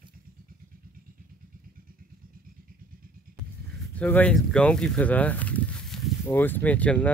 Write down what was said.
So guys, गांव की फ़ज़ा और उसमें चलना।